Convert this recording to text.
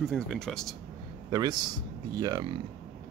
Two things of interest. There is the